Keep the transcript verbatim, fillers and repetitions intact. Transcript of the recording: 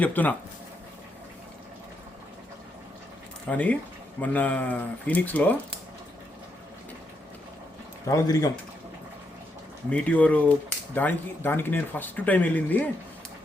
చెప్తున్నా. కానీ మొన్న ఫీనిక్స్లో చాలా తిరిగాం. మీటియోరు దానికి దానికి నేను ఫస్ట్ టైం వెళ్ళింది.